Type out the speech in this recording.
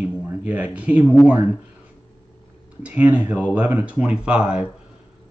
Worn. Yeah, game worn. Tannehill, 11 of 25.